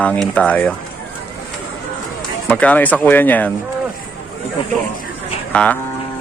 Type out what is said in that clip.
Hangin tayo. Magkano isa kuya niyan? Ito po. Ha?